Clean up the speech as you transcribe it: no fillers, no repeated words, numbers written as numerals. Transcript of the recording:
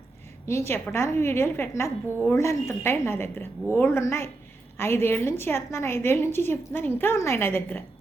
నేను చెప్పడానికి వీడియోలు పెట్టినాక బోల్డ్ అంత ఉంటాయి నా దగ్గర, బోల్డ్ ఉన్నాయి. 5 ఏళ్ళ నుంచి చేస్తున్నాను, 5 ఏళ్ళ నుంచి చెప్తున్నాను, ఇంకా ఉన్నాయి నా దగ్గర.